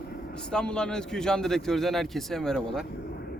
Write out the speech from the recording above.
İstanbul Arnavutköy Can Dedektör'den herkese merhabalar.